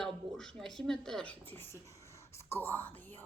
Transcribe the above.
Обожнюю. А хімія теж, ці всі склади. Я